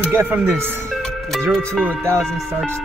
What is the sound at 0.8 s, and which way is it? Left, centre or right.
Music, centre.